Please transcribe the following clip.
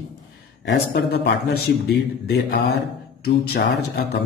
As per the partnership deed, they are to charge a